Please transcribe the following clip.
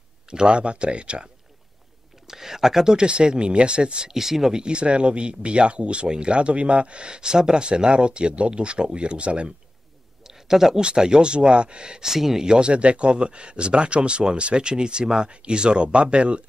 Glava 3. A kad dođe sedmi mjesec i sinovi Izraelovi bijahu u svojim gradovima, sabra se narod jednodušno u Jeruzalem. Tada usta Jozua, sin Jozedekov, s braćom svojim svećenicima i Zorobabel,